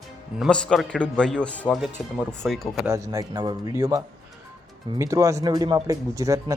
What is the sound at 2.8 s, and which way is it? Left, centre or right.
Speech, centre.